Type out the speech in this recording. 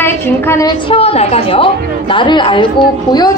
빈칸을 채워나가며 나를 알고 보여.